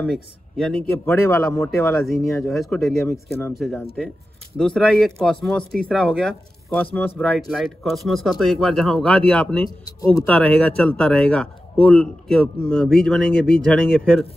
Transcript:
Mix, यानी कि बड़े वाला मोटे वाला जीनिया जो है इसको डेलिया मिक्स के नाम से जानते हैं। दूसरा ये कॉस्मोस, तीसरा हो गया Cosmos bright light. Cosmos का तो एक बार जहां उगा दिया आपने उगता रहेगा, चलता रहेगा, फूल के बीज बनेंगे, बीज झड़ेंगे, फिर